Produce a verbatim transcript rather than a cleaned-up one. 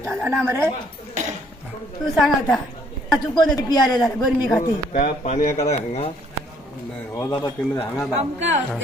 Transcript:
ना मरे तूं सांग आतां चुकोन पियाले जाल्यार गरमी खातीर. त्या पाणया हांगा हो जाता तेन्ना हांगा.